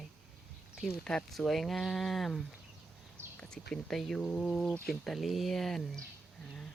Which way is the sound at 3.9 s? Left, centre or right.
Centre.